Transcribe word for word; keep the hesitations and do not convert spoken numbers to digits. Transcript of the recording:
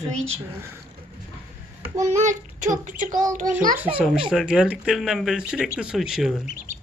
Su içmiyor. Bunlar çok küçük olduğundan Çok susamışlar. Geldiklerinden beri sürekli su içiyorlar.